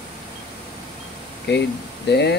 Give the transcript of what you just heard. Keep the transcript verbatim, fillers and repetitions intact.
Okay, then